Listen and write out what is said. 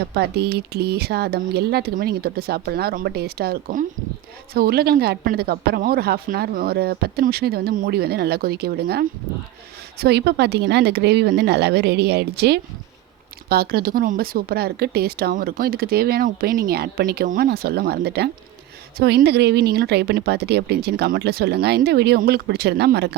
சப்பாத்தி, இட்லி, சாதம் எல்லாத்துக்குமே நீங்கள் தொட்டு சாப்பிட்லாம். ரொம்ப டேஸ்ட்டாக இருக்கும். ஸோ உருளைக்கிழங்கு ஆட் பண்ணதுக்கு அப்புறமா ஒரு half an hour, ஒரு 10 நிமிஷம் இதை வந்து மூடி வந்து நல்லா கொதிக்க விடுங்க. ஸோ இப்போ பார்த்தீங்கன்னா இந்த கிரேவி வந்து நல்லாவே ரெடி ஆகிடுச்சு. பார்க்குறதுக்கும் ரொம்ப சூப்பராக இருக்குது, டேஸ்ட்டாகவும் இருக்கும். இதுக்கு தேவையான உப்பையும் நீங்கள் ஆட் பண்ணிக்கோங்க, நான் சொல்ல மறந்துட்டேன். ஸோ இந்த கிரேவி நீங்களும் ட்ரை பண்ணி பார்த்துட்டு எப்படி இருந்துச்சுன்னு கமெண்ட்டில் சொல்லுங்கள். இந்த வீடியோ உங்களுக்கு பிடிச்சிருந்தா மறக்காம.